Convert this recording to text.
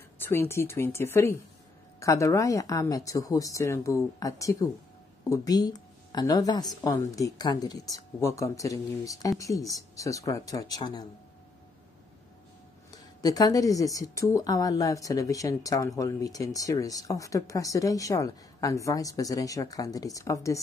2023. Kadaria Ahmed to host Tinubu, Atiku, Obi, and others on the candidate. Welcome to the news and please subscribe to our channel. The candidate is a 2-hour live television town hall meeting series of the presidential and vice presidential candidates of the